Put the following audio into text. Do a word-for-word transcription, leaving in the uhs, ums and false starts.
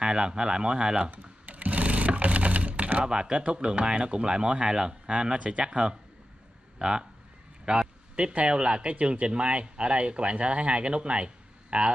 Hai lần, nó lại mối hai lần. Đó, và kết thúc đường may nó cũng lại mối hai lần ha, nó sẽ chắc hơn. Đó. Rồi tiếp theo là cái chương trình may. Ở đây các bạn sẽ thấy hai cái nút này. À,